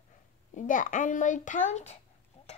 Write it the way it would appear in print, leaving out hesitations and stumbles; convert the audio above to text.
The animal pounced.